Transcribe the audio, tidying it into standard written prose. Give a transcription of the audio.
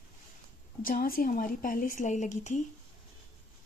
जहाँ से हमारी पहले सिलाई लगी थी।